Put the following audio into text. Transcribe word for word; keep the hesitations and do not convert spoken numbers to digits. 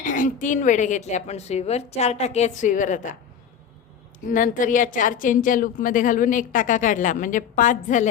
तीन वेढे घेतले आपण सुईवर, चार टाके आहेत सुईवर आता. नंतर या चार चेनच्या लूपमध्ये घालून एक टाका काढला, म्हणजे पाच झाले.